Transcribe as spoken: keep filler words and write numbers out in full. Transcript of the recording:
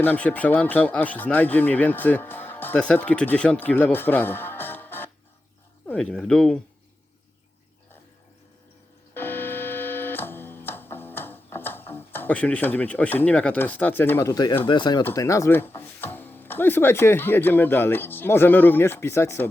Nam się przełączał, aż znajdzie mniej więcej te setki czy dziesiątki w lewo, w prawo. No, jedziemy w dół. osiemdziesiąt dziewięć osiem, nie wiem, jaka to jest stacja, nie ma tutaj R D S-a, nie ma tutaj nazwy. No i słuchajcie, jedziemy dalej. Możemy również wpisać sobie.